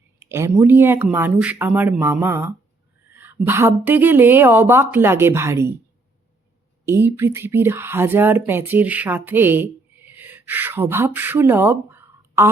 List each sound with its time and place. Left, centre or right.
0.3 s a woman's voice: centre
6.8 s a woman's voice: centre